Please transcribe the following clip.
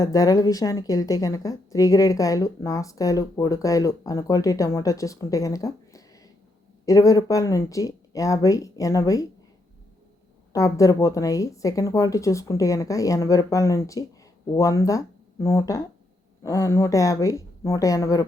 ధరల విషయానికి వెళ్తే కనుక 3 గ్రేడ్ కాయలు, నాసుకాయలు, పొడికాయలు, అన్క్వాలిటీ టమోటా చూసుకుంటే కనుక 20 రూపాయల నుంచి 50, 80 టాప్ ధర పోతున్నాయి. సెకండ్ క్వాలిటీ చూసుకుంటే కనుక 80 రూపాయల నుంచి 100, 100, 150, 180.